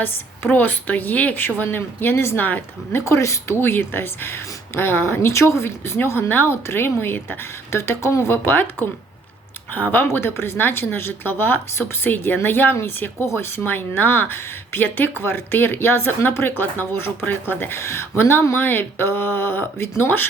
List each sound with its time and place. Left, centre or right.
0.5 s speech: left
3.0 s speech: left
3.6 s a woman's voice: left
9.7 s a woman's voice: left